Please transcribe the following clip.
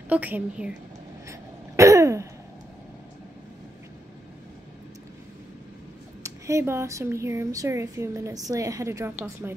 Okay, I'm here. Hey boss, I'm here. I'm sorry a few minutes late. I had to drop off my